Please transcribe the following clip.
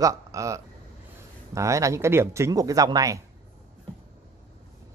Đấy là những cái điểm chính của cái dòng này.